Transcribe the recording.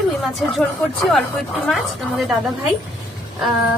রুই মাছের ঝোল করছি, অল্প একটু মাছ। তোমাদের দাদা ভাই।